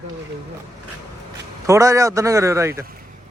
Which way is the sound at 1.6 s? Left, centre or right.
Centre.